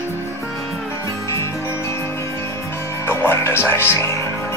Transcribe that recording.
The wonders I've seen.